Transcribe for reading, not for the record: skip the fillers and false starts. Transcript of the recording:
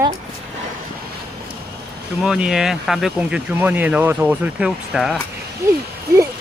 주머니에, 담배꽁초 주머니에 넣어서 옷을 태웁시다.